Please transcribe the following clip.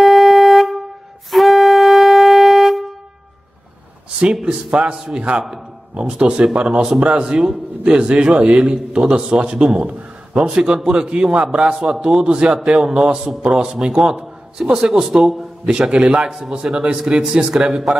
Simples, fácil e rápido. Vamos torcer para o nosso Brasil e desejo a ele toda a sorte do mundo. Vamos ficando por aqui, um abraço a todos e até o nosso próximo encontro. Se você gostou, deixa aquele like. Se você não é inscrito, se inscreve para